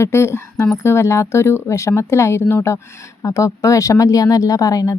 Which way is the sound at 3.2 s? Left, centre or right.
Left.